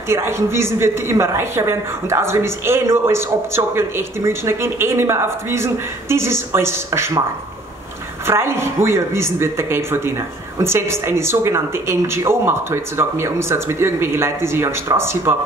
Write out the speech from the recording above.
Die reichen Wiesenwirte immer reicher werden und außerdem ist eh nur alles Abzocke und echte Münchner gehen eh nimmer auf die Wiesn. Das ist alles ein Schmarrn. Freilich will ja ein Wiesenwirt Geld verdienen. Und selbst eine sogenannte NGO macht heutzutage mehr Umsatz mit irgendwelchen Leuten, die sich an die Straße packen.